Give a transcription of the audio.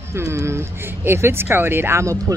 If it's crowded, I'ma pull.